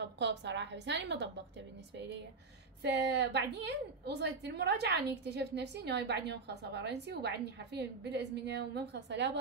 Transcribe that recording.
طبقوه بصراحة، بس أنا ما طبقته بالنسبة لي. فبعدين وصلت المراجعة، أنا اكتشفت نفسي إنه أنا بعدني ما مخلصة فرنسي، وبعدني حرفيا بالأزمنة وما مخلصة لا.